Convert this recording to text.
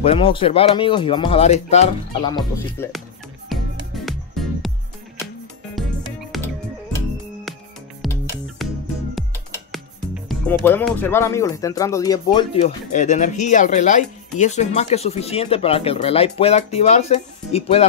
Podemos observar, amigos, y vamos a dar start a la motocicleta. Como podemos observar, amigos, le está entrando 10 voltios de energía al relay, y eso es más que suficiente para que el relay pueda activarse y pueda